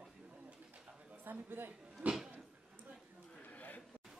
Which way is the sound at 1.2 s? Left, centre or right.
Right.